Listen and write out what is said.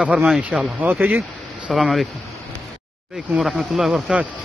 फरमाए इंशाअल्लाह। ओके जी, अस्सलाम वालेकुम व रहमतुल्लाहि व बरकातुहू।